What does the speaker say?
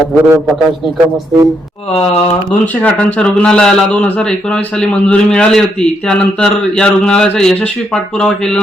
त्याचबरोबर प्रकाश निकम असतील. 200 खाटांच्या रुग्णालयाला 2019 साली मंजुरी मिळाली होती. त्यानंतर या रुग्णालयाचा यशस्वी पाठपुरावा केला.